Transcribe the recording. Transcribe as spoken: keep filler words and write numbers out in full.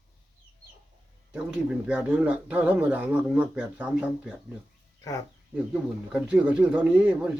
แต่ที่เป็นแปดนั่นแหละถ้าธรรมดามากมากแปดสามสามแปดเรียก ครับ เรียกจุบุญกันซื้อก็ซื้อเท่านี้บ่ได้